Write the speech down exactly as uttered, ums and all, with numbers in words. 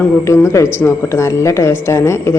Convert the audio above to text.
കൂട്ടി ഒന്ന് കഴിച്ച് നോക്കട്ടെ, നല്ല ടേസ്റ്റാണ് ഇത്.